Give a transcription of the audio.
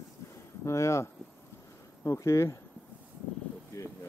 Naja, okay. Okay, ja.